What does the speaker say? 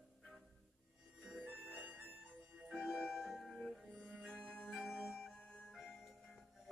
(no speech)